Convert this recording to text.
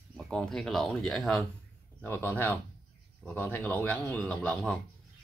Bà con thấy cái lỗ nó dễ hơn đó, bà con thấy không? Bà con thấy cái lỗ gắn lồng lộng không?